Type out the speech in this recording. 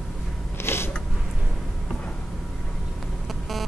(no speech)